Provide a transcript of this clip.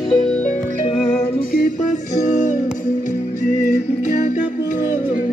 Falo que passou, digo que acabou.